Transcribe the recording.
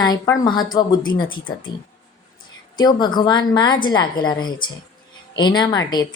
પણ મહત્વ બુદ્ધિ નથી થતી. તેઓ ભગવાનમાં જ લાગેલા રહે છે. એના માટે.